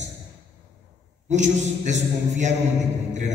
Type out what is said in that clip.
Muchos desconfiaron de Contreras.